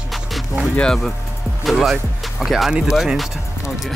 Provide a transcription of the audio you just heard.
Keep going. Yeah, but the light. Okay, I need to change. Okay.